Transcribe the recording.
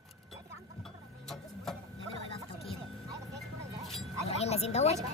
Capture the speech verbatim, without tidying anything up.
نعمله إيه بقى في التوكيل؟ الراجل اللذيذ دوت.